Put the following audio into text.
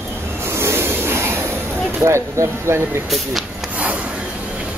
Да, это даже сюда не приходи.